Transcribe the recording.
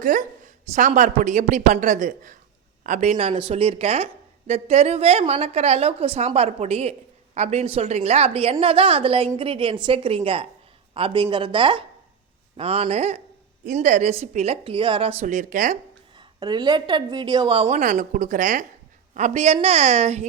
சாம்பார் பொடி எப்படி பண்ணுறது அப்படின்னு நான் சொல்லியிருக்கேன். இந்த தெருவே மணக்கிற அளவுக்கு சாம்பார் பொடி அப்படின்னு சொல்கிறீங்களா, அப்படி என்ன தான் அதில் இன்க்ரீடியன்ட் சேர்க்குறீங்க அப்படிங்கிறத நான் இந்த ரெசிப்பியில் கிளியராக சொல்லியிருக்கேன். ரிலேட்டட் வீடியோவாகவும் நான் கொடுக்குறேன். அப்படி என்ன?